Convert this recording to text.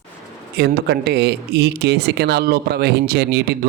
ఎందుకంటే ఈ కేసీ కెనాల్లో ప్రవహించే నీటి.